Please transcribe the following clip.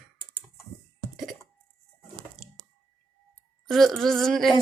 Rız'ın.